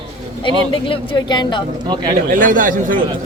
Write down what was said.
ഇനി എന്തെങ്കിലും ചോദിക്കാനുണ്ടോ? എല്ലാവിധ ആശംസകളും.